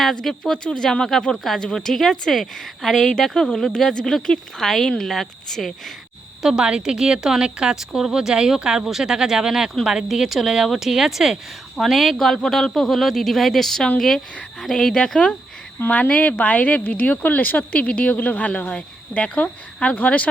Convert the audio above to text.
আজকে প্রচুর জামা কাপড় কাচবো, ঠিক আছে। আর এই দেখো হলুদ গাছগুলো কি ফাইন লাগছে। তো বাড়িতে গিয়ে তো অনেক কাজ করব, যাই হোক আর বসে থাকা যাবে না, এখন বাড়ির দিকে চলে যাব, ঠিক আছে। অনেক গল্প টল্প হলো দিদিভাইদের সঙ্গে। আর এই দেখো মানে বাইরে ভিডিও করলে সত্যি ভিডিওগুলো ভালো হয়, দেখো। আর ঘরে সব।